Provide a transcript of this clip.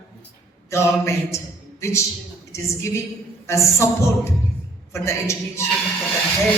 Government, which it is giving a support for the education, for the health.